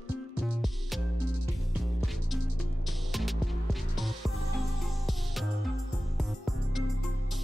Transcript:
(no speech)